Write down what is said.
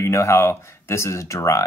You know how this is derived.